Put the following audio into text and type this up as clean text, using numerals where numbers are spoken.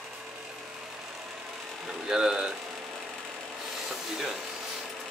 We gotta. What are you doing?